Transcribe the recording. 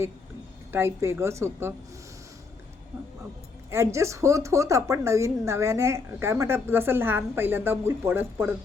एक टाईप वेगळंच होतं. ॲडजस्ट होत होत आपण नवीन नव्याने, काय म्हणतात, जसं लहान पहिल्यांदा मूल पडत पडत.